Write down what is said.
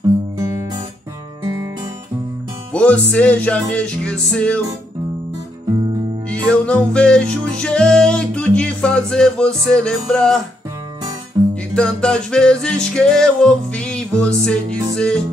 Você já me esqueceu e eu não vejo jeito de fazer você lembrar de tantas vezes que eu ouvi você dizer.